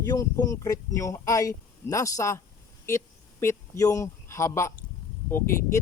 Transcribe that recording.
Yung concrete nyo ay nasa 8 feet yung haba. Okay, 8.